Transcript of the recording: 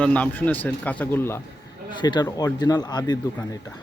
নাম শুনেছেন কাঁচাগোল্লা, সেটার অরিজিনাল আদি দোকান এটা।